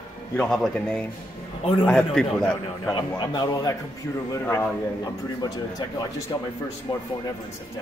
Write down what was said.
You don't have like a name? I have Oh, no, no, no, people that no. I'm not all that computer literate. Oh, yeah. I'm pretty much a techno. I just got my first smartphone ever in September.